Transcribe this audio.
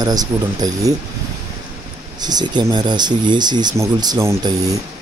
Cameras కూడా ఉంటాయి. CC cameras, AC స్మగుల్స్లో ఉంటాయి.